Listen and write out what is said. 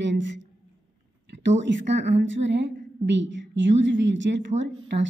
तो इसका आंसर है B, use wheelchair for.